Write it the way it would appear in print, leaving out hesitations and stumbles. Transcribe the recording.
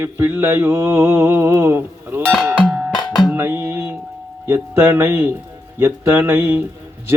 பிள்ளையோ உன்னை எத்தனை எத்தனை.